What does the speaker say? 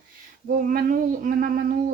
Бо на минулу.